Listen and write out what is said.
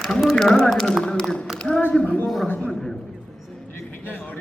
방법이 여러 가지거든요. 이게 편하신 방법으로 하시면 돼요. 이게 굉장히.